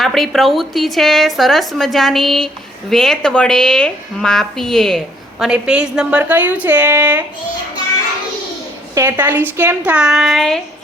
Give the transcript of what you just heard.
આપણી પ્રવૃત્તિ છે સરસ મજાની, વેત વડે માપીએ. અને પેજ નંબર કયું છે? 43. કેમ થાય?